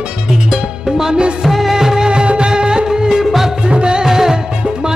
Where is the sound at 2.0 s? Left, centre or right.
Right; by 3.5 s centre.